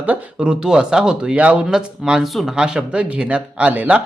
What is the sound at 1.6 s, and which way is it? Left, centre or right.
Speech, centre.